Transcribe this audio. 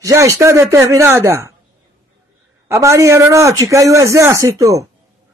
Já está determinada. A Marinha Aeronáutica e o Exército.